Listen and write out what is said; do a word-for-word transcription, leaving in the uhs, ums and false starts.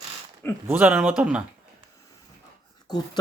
বোঝানোর মতন না। কুত্তা।